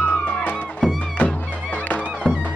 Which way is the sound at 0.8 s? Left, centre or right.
Centre.